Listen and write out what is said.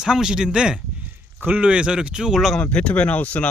사무실인데 근로에서 이렇게 쭉 올라가면 베토벤 하우스나.